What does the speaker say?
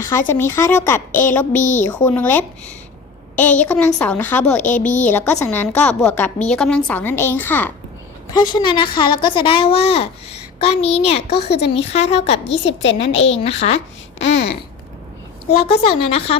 คะจะมีค่าเท่ากับ a ลบ b คูณวงเล็บ a ยกกำลังสองนะคะบวก ab แล้วก็จากนั้นก็บวกกับ b ยกกำลังสองนั่นเองค่ะ เพราะฉะนั้นนะคะเราก็จะได้ว่าก้อนนี้เนี่ยก็คือจะมีค่าเท่ากับ 27 นั่นเองนะคะ แล้วก็จากนั้นนะคะ